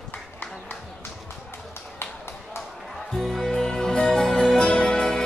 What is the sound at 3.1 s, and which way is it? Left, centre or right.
Music, centre.